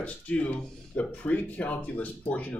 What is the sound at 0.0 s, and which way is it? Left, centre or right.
Speech, left.